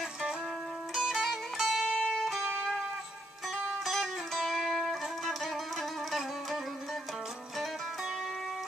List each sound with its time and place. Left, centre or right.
0.9 s music: centre